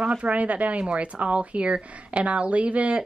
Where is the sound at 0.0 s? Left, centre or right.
Right.